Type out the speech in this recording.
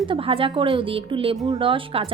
তো ভাজা করেও দিই, একটু লেবুর রস, কাঁচা।